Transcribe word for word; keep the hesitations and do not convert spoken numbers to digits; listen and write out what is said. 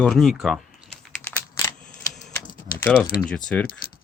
Zbiornika. No i teraz będzie cyrk.